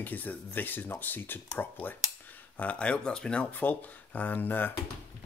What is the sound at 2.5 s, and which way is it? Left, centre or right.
Speech, left.